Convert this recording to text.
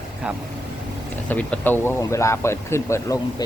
ครับ สวิตช์ประตูครับผมเวลาเปิดขึ้นเปิดลงเป็น